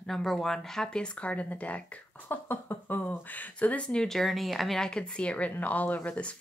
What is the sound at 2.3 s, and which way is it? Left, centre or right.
Speech, left.